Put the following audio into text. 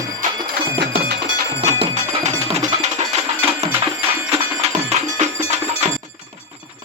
(no speech)